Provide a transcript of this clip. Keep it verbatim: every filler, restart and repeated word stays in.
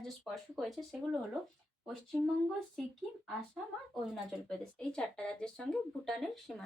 স্পর্শ করেছে সেগুলো হলো পশ্চিমবঙ্গ, সিকিম, আসাম আর অরুণাচল প্রদেশ। এই চারটা রাজ্যের সঙ্গে ভুটানের সীমানা।